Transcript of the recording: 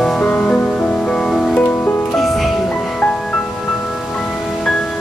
Esa ayuda.